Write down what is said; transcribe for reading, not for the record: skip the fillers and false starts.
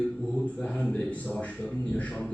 Uhud ve Hendek savaşlarının yaşandığı.